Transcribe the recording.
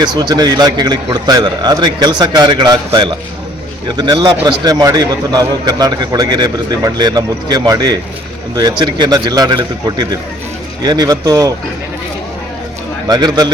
ಸೂಚನೆ ಇಲಾಖೆಗಳಿಗೆ ಕೊಡ್ತಾ ಇದ್ದಾರೆ, ಆದರೆ ಕೆಲಸ ಕಾರ್ಯಗಳಾಗ್ತಾ ಇಲ್ಲ. ಇದನ್ನೆಲ್ಲ ಪ್ರಶ್ನೆ ಮಾಡಿ ಇವತ್ತು ನಾವು ಕರ್ನಾಟಕ ಕೊಳಗೇರಿ ಅಭಿವೃದ್ಧಿ ಮಂಡಳಿಯನ್ನು ಮುತ್ತಿಗೆ ಮಾಡಿ ಒಂದು ಎಚ್ಚರಿಕೆಯನ್ನು ಜಿಲ್ಲಾಡಳಿತಕ್ಕೆ ಕೊಟ್ಟಿದ್ದೀವಿ. ಏನಿವತ್ತು ನಗರದಲ್ಲಿ.